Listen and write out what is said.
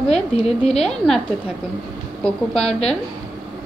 ধীরে ধীরে নাড়তে থাকুন। Cocoa powder.